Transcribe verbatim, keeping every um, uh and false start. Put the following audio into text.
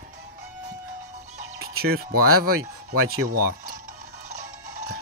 Choose whatever wedge you want.